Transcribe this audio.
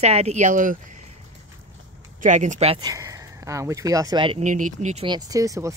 Sad yellow dragon's breath, which we also added new nutrients to, so we'll